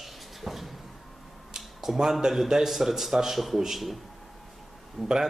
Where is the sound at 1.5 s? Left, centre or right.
Centre.